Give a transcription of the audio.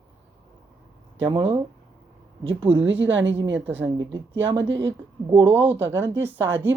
त्यामुळं जी पूर्वीची गाणी जी मी आता सांगितली त्यामध्ये एक गोडवा होता, कारण ती साधी.